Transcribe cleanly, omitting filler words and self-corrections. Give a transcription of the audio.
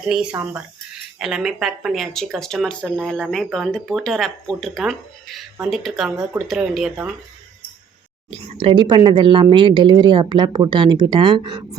சட்னி, சாம்பார் எல்லாமே பேக் பண்ணியாச்சு. கஸ்டமர் சொன்ன எல்லாமே இப்போ வந்து போர்ட்டர் ஆப் போட்டிருக்கேன், வந்துட்டுருக்காங்க, கொடுத்துட வேண்டியது தான். ரெடி பண்ணது எல்லாமே டெலிவரி ஆப்பில் போட்டு அனுப்பிட்டேன்.